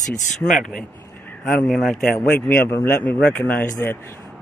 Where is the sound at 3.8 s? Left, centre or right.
Left.